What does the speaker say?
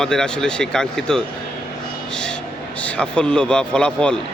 আমাদের আসলে সেই কাঙ্ক্ষিত সাফল্য বা ফলাফল।